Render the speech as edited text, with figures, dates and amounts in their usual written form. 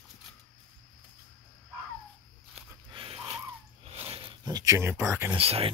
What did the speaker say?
There's Junior barking inside.